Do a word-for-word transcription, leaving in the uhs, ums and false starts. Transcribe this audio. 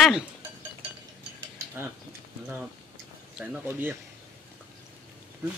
À, nó sẽ nó có bia.